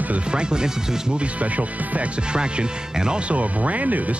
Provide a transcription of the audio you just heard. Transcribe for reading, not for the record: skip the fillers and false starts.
To the Franklin Institute's movie special effects attraction, and also a brand new, this